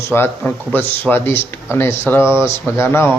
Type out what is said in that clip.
સ્વાદ પણ ખૂબ જ સ્વાદિષ્ટ અને સરસ મજાનો.